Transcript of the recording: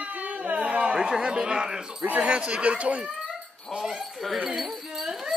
Raise your hand, baby. Raise your hand so you get a toy. Raise your hand.